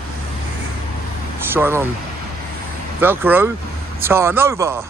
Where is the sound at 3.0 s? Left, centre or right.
Centre.